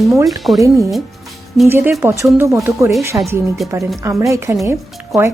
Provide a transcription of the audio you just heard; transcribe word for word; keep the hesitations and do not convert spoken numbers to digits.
Mould করে নিয়ে নিজেদের পছন্দ মতো করে সাজিয়ে নিতে পারেন। আমরা এখানে কয়েক।